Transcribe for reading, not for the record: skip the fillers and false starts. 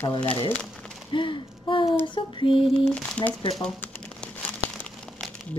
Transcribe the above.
Color that is. Oh, so pretty. Nice purple.